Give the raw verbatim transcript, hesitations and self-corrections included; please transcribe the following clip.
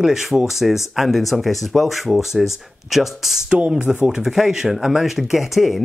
English forces, and in some cases Welsh forces, just stormed the fortification and managed to get in.